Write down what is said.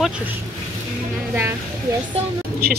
Хочешь? Да. Yes.